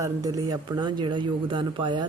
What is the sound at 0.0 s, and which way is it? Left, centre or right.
A man's voice, centre.